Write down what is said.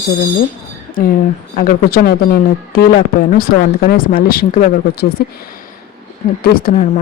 చూడండి, అక్కడ కూర్చొని అయితే నేను తీయలేకపోయాను. సో అందుకనేసి మళ్ళీ షింక్ దగ్గరకు వచ్చేసి తీస్తున్నాను అనమాట.